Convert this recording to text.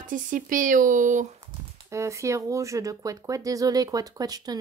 Participer au fil rouge de Couette Couette. Désolée Couette Couette, je te